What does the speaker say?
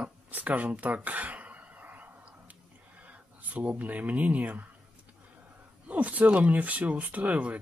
Скажем так, злобное мнение. Ну, в целом мне все устраивает.